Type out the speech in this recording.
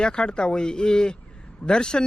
દેખાડતા હોય એ દર્શન.